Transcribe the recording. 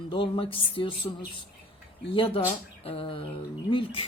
Olmak istiyorsunuz ya da mülk.